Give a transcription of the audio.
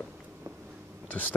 To